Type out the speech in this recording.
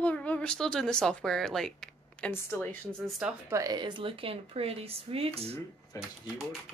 We're still doing the software, like, installations and stuff, but it is looking pretty sweet. Fancy keyboard.